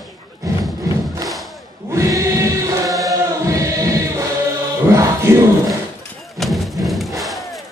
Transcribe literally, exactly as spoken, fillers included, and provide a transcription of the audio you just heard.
We will, we will rock you.